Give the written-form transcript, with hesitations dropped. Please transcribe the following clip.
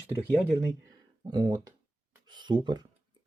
Чотирьох'ядерний. От. Супер.